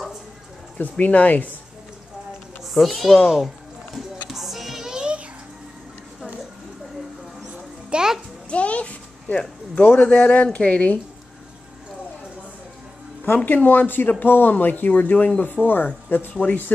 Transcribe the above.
Just be nice. Go slow. See? That Dave? Yeah, go to that end, Katie. Pumpkin wants you to pull him like you were doing before. That's what he said.